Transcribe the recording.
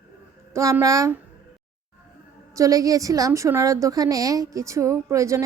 তো আমরা চলে গিয়েছিলাম সোনারের দোকানে কিছু প্রয়োজনে।